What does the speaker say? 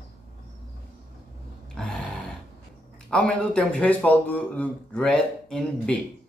Aumento do tempo de respawn do Dread NB.